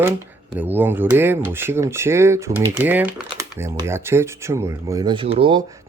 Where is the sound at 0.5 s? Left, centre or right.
Centre.